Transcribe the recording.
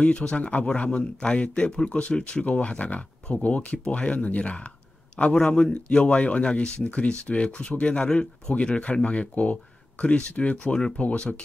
너희 조상 아브라함은 나의 때 볼 것을 즐거워하다가 보고 기뻐하였느니라. 아브라함은 여호와의 언약이신 그리스도의 구속의 날을 보기를 갈망했고 그리스도의 구원을 보고서